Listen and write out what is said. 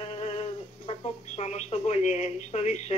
Da pokušamo što bolje i što više.